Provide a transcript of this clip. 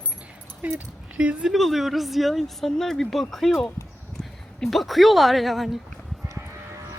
Hayır, rezil oluyoruz ya. İnsanlar bir bakıyor. Bir bakıyorlar yani.